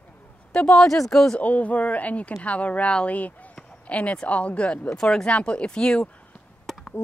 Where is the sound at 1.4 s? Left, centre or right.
Left.